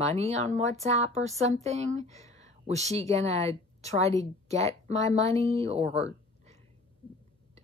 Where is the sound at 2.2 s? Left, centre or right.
Right.